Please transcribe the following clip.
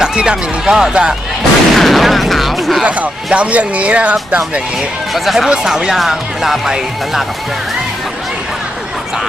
จากที่ดำอย่างนี้ก็จะ ขาวขาว ขาวดำอย่างนี้นะครับดำอย่างนี้ ก็จะ ให้พูดสาวยางเวลาไปลันลากับเพื่อน สา